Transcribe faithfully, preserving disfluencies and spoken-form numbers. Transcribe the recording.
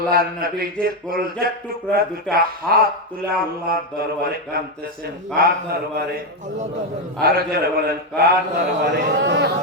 আল্লাহর নবীজির কলজার টুকরা দুটা হাত তুলে আল্লাহর দরবারে কাঁদতেছেন। কার দরবারে? আর জোরে বলেন, কার দরবারে?